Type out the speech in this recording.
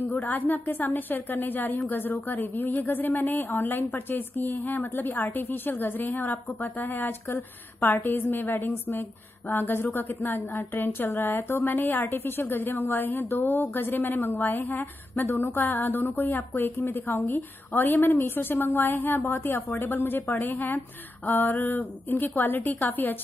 Good. आज मैं आपके सामने शेयर करने जा रही हूँ गजरों का रिव्यू। ये गजरे मैंने ऑनलाइन परचेज किए हैं, मतलब ये आर्टिफिशियल गजरे हैं और आपको पता है आजकल पार्टीज में, वेडिंग्स में गजरों का कितना ट्रेंड चल रहा है। तो मैंने ये आर्टिफिशियल गजरे मंगवाए हैं, दो गजरे मैंने मंगवाए हैं। मैं दोनों को ही आपको एक ही में दिखाऊंगी। और ये मैंने मीशो से मंगवाए हैं, बहुत ही अफोर्डेबल मुझे पड़े हैं और इनकी क्वालिटी काफ़ी अच्छी।